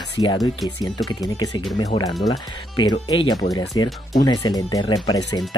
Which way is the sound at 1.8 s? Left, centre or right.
Centre.